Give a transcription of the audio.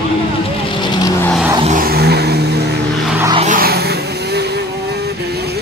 (no speech)